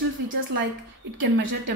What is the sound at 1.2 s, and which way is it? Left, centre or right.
Speech, right.